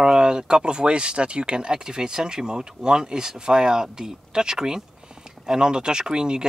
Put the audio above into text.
There are a couple of ways that you can activate Sentry mode. One is via the touchscreen, and on the touchscreen you get